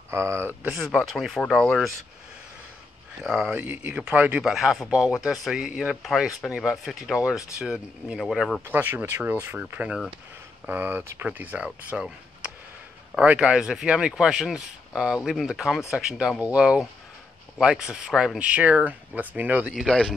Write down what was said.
This is about $24. You could probably do about half a ball with this, so you end up probably spending about $50 to, you know, whatever, plus your materials for your printer to print these out. So, all right, guys, if you have any questions, leave them in the comment section down below. Like, subscribe, and share. Lets me know that you guys